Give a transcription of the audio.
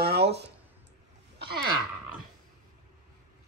Mouth. Ah.